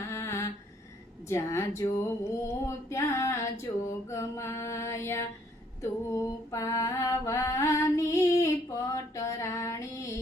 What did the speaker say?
જ્યાં જોવું ત્યાં જોગમાયા, તું પાવાની પટરાણી.